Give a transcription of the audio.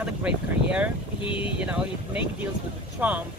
Had a great career. He make deals with Trump.